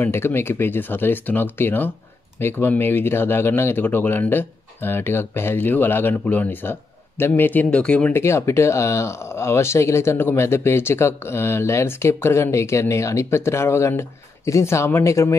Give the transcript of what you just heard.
එක මේකේ pages 43ක් තියෙනවා. මේක මම මේ විදිහට හදාගන්නම්. එතකොට ඔයගලන්ට ටිකක් පැහැදිලිව බලා ගන්න පුළුවන් නිසා. දැන් මේ තියෙන ඩොකියුමන්ට් එකේ අපිට අවශ්‍යයි කියලා හිතන්නකෝ මැද පේජ් එකක් ලෑන්ඩ්ස්කේප් කරගන්න. ඒ කියන්නේ අනිත් පැත්තට හරව ගන්න. ඉතින් සාමාන්‍ය ක්‍රමයට.